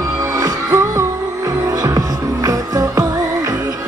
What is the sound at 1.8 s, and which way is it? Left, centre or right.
Music, right.